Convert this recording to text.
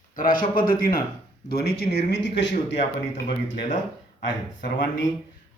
तर अशा पद्धतीनं ध्वनीची निर्मिती कशी होती आपण इथं बघितलेलं आहे. सर्वांनी.